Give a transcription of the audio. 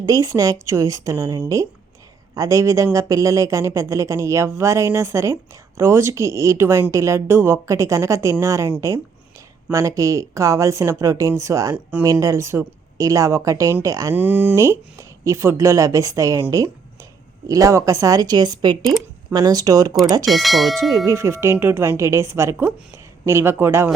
ఇది స్నాక్ చూపిస్తున్నానండి. అదేవిధంగా పిల్లలే కానీ పెద్దలే కానీ ఎవరైనా సరే రోజుకి ఇటువంటి లడ్డు ఒక్కటి కనుక తిన్నారంటే మనకి కావాల్సిన ప్రోటీన్స్, మినరల్స్ ఇలా ఒకటేంటి అన్నీ ఈ ఫుడ్లో లభిస్తాయండి. ఇలా ఒకసారి చేసి పెట్టి మనం స్టోర్ కూడా చేసుకోవచ్చు. ఇవి 15 to 20 days వరకు నిల్వ కూడా.